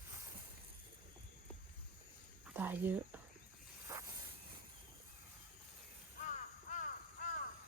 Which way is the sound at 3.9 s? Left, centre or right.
Centre.